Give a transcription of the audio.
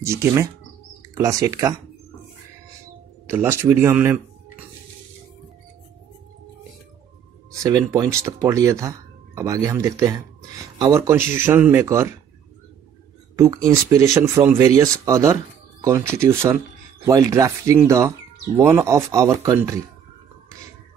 GK में class 8 का। तो लास्ट वीडियो हमने 7 पॉइंट्स तक पढ़ लिया था। अब आगे हम देखते हैं। Our constitution maker took inspiration from various other constitution while drafting the one of our country.